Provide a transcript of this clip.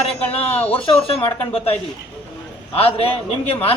ಕಾರ್ಯಗಳನ್ನ ವರ್ಷ ವರ್ಷ ಮಾಡ್ಕೊಂಡು ಬರ್ತಾ ಇದೀವಿ. ಆದರೆ ನಿಮಗೆ ಮಾನ.